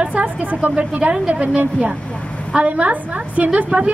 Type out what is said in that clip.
Balsas que se convertirán en dependencia. Además, siendo espacio